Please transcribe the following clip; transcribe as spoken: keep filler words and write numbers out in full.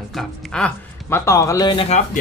กลับอ่ะมาต่อกันเลยนะครับ